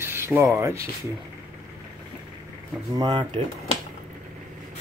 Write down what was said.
Slides, if you have marked it.